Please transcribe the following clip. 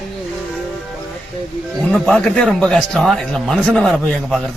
உன்னை பாக்குறதே ரொம்ப கஷ்டம். இதுல மனுஷனை வேற போய் எங்க பாக்குறது?